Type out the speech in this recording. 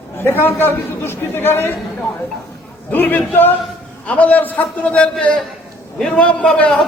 এখানকার কিছু দুষ্কৃতিকারী দুর্বৃত্ত আমাদের ছাত্রদেরকে নির্মমভাবে আহত।